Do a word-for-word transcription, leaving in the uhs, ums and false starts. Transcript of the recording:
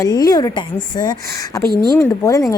വലിയൊരു thanks. അപ്പോൾ ഇനിയും ഇതുപോലെ നിങ്ങൾ.